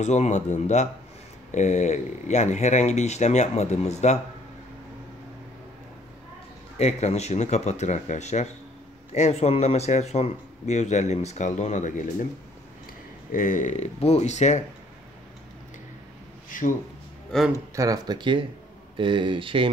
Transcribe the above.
Olmadığında yani herhangi bir işlem yapmadığımızda ekran ışığını kapatır arkadaşlar. En sonunda mesela son bir özelliğimiz kaldı, ona da gelelim. Bu ise şu ön taraftaki şeyimiz.